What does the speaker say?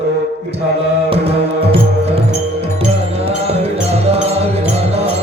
Vithala. Vithala.